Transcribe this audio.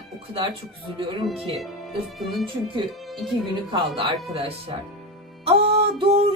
O kadar çok üzülüyorum ki Rıfkı'nın çünkü 2 günü kaldı arkadaşlar. Aa doğru.